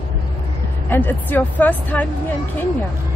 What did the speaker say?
And it's your first time here in Kenya?